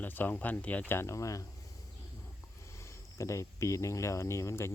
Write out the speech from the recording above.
ละ2,000ที่อาจารย์เอามา ก็ได้ปีหนึ่งแล้วอันนี้มันก็